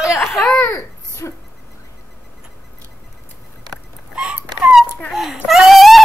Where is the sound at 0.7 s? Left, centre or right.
Left.